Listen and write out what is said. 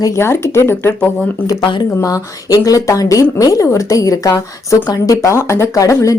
யார்கிட்ட டாக்டர் போவோம்? இங்க பாருங்கம்மா, எங்களை தாண்டி மேல ஒருத்தன் இருக்கா. சோ கண்டிப்பா அந்த கடவுளை.